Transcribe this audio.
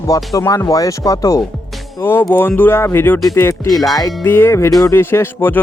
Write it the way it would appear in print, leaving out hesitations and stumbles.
বর্তমান বয়স কত? তো বন্ধুরা, ভিডিওটিতে একটি লাইক দিয়ে ভিডিওটি শেষ পর্যন্ত।